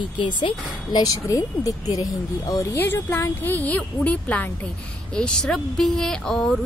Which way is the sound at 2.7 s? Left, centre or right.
Left.